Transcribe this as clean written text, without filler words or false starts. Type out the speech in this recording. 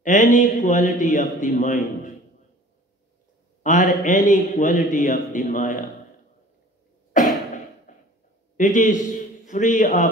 Any quality of the mind or any quality of the Maya. It is free of